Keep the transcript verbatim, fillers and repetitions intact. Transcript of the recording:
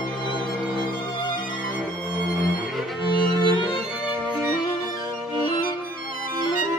(no speech)